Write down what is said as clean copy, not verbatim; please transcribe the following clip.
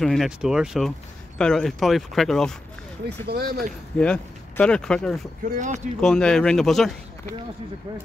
Only next door, so better, it's probably quicker off. Yeah, better quicker. Could I ask you going to ring the buzzer? Could I ask you a question?